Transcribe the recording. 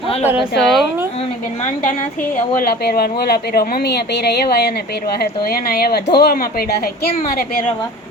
હાલો કરો છો અવની? બેન માનતા નથી, ઓલા પહેરવાનું, ઓલા પહેરવા, મમ્મીએ પહેર્યા એવા એને પહેરવા હે, તો એના એવા ધોવામાં પડ્યા હે, કેમ મારે પહેરવા?